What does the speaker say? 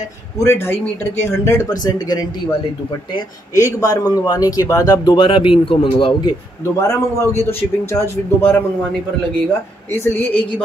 पूरे 2.5 मीटर के 100% गारंटी वाले दुपट्टे हैं। एक बार मंगवाने के बाद आप दोबारा भी इनको मंगवाओगे, दोबारा मंगवाओगे तो शिपिंग चार्ज फिर दोबारा मंगवाने पर लगेगा, इसलिए एक ही बार।